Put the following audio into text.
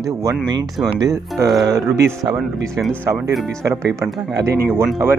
1 minutes வந்து rupees 7 ருபீஸ்லேருந்து 70 rupees வரை பே பண்ணுறாங்க. அதே நீங்கள் 1 ஹவர்.